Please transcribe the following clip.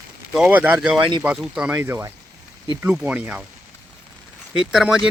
તો વધારે જવાય નહીં, પાછું તણાઈ જવાય એટલું પાણી આવે ખેતરમાં. જે.